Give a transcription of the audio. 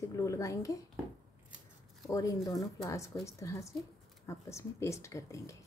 Glue लगाएंगे और इन दोनों फ्लावर्स को इस तरह से आपस में पेस्ट कर देंगे।